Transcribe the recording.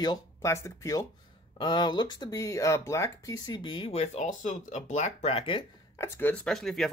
Plastic peel. Looks to be a black PCB with also a black bracket. That's good, especially if you have